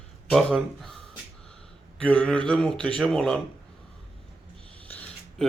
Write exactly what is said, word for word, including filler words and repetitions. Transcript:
Bakın, görünürde muhteşem olan.